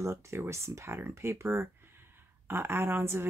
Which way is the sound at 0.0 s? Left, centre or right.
Right.